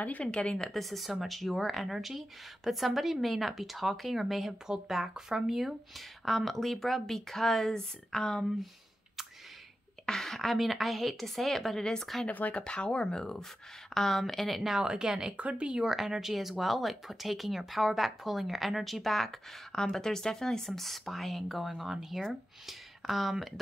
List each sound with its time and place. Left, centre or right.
0.2 s speech: left
0.7 s speech: centre
10.0 s speech: centre
11.8 s speech: centre
12.3 s speech: left
12.6 s speech: left; by 14.8 s centre
15.0 s speech: centre
15.3 s speech: right
15.8 s speech: centre
19.7 s speech: centre